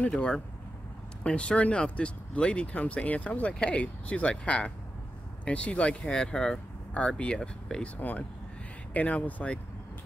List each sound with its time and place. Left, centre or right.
0.0 s speech: centre
8.0 s speech: left